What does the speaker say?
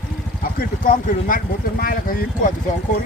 เอาขึ้นไปกองขึ้นไปมัดบนต้นไม้แล้วก็ยืนกวดอยู่สองคน